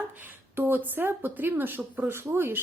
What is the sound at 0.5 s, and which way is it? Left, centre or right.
A woman's voice, right.